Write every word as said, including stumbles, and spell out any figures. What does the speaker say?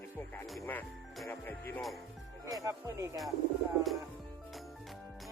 โครงการขึ้นมานะครับให้พี่น้อง โอเคครับเมื่อนี้ก็อ่า